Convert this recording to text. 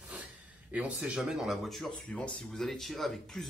Et on ne sait jamais dans la voiture, suivant si vous allez tirer avec plus